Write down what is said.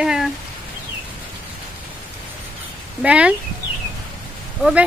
बहन, ओ बहन।